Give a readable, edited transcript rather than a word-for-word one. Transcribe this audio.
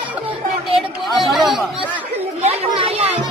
నిట్టేడు పూజలు.